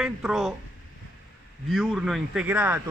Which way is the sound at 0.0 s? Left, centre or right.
Centre.